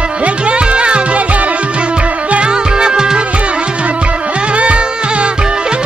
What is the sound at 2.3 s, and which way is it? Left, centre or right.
Music, centre.